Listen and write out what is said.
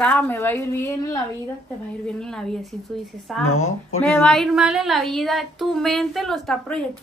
Ah, me va a ir bien en la vida, te va a ir bien en la vida. Si tú dices, ah, no, me va a ir mal en la vida, tu mente lo está proyectando.